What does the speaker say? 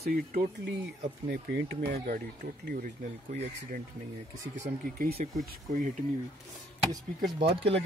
तो ये टोटली अपने पेंट में है गाड़ी, टोटली ओरिजिनल, कोई एक्सीडेंट नहीं है किसी किस्म की, कहीं से कुछ कोई हिट नहीं हुई। ये स्पीकर्स बाद के लगे।